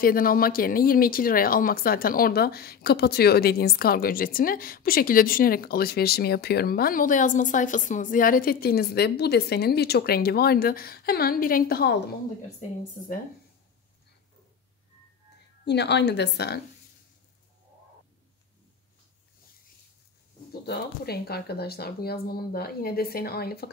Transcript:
Almak yerine 22 liraya almak zaten orada kapatıyor ödediğiniz kargo ücretini. Bu şekilde düşünerek alışverişimi yapıyorum ben. Moda yazma sayfasını ziyaret ettiğinizde bu desenin birçok rengi vardı. Hemen bir renk daha aldım. Onu da göstereyim size. Yine aynı desen. Bu da bu renk arkadaşlar. Bu yazmamın da yine deseni aynı fakat